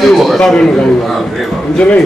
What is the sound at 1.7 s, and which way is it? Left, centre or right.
Speech, left.